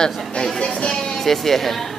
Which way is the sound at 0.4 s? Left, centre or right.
Left.